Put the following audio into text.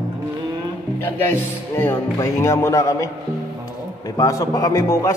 Yan guys, ngayon, pahinga muna kami. May pasok pa kami bukas.